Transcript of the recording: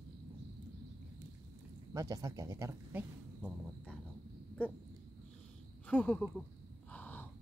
まーちゃんさっきあげたろ。はい。桃太郎くん。ふふふ。